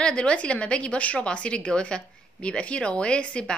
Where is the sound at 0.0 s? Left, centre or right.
Centre.